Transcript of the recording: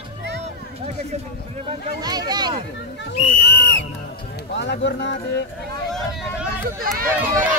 Palla Gornate.